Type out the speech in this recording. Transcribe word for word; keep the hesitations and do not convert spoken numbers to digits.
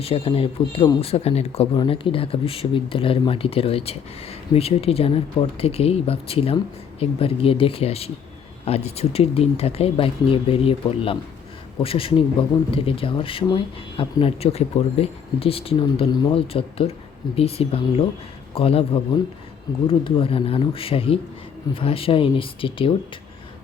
ঈশা খানের পুত্র মুসা খানের কবর নাকি ঢাকা বিশ্ববিদ্যালয়ের মাটিতে রয়েছে। বিষয়টি জানার পর থেকেই ভাবছিলাম একবার গিয়ে দেখে আসি। আজ ছুটির দিন থাকায় বাইক নিয়ে বেরিয়ে পড়লাম। প্রশাসনিক ভবন থেকে যাওয়ার সময় আপনার চোখে পড়বে দৃষ্টিনন্দন মল চত্বর, ভিসি বাংলো, কলা ভবন, গুরুদুয়ারা নানকশাহী, ভাষা ইনস্টিটিউট।